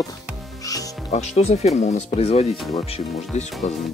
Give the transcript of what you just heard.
А что за фирма у нас производитель вообще? Может, здесь указано?